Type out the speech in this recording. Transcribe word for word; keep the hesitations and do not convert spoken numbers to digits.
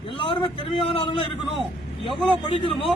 எல்லாருமே திறமையான ஆளுங்களா இருக்கணும். எவ்வளவு படிக்கணுமோ.